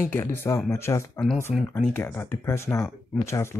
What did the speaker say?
Get this out my chest, and also I need to get that depression out my chest.